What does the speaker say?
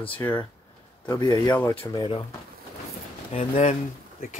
Here, there'll be a yellow tomato. And then the